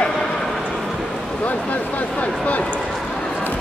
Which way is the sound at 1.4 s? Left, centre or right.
Left.